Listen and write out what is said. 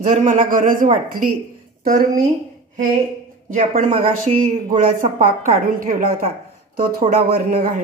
जर मला गरज वाटली तर मी हे जे आपण मगाशी गुळाचा पाक काढून ठेवला होता तो थोडा वरनं घालणार.